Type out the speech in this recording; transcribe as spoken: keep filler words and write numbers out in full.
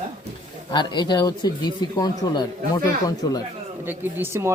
আর এটা হচ্ছে DC controller, motor controller. এটা কি ডিসি?